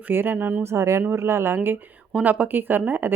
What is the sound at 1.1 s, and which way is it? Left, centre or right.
Speech, right.